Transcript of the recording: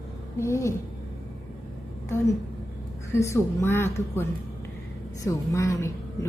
นี่ ต้นคือสูงมากทุกคน สูงมากเลย